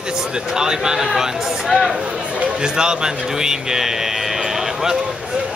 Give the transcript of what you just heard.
It's the Taliban against this Taliban doing well.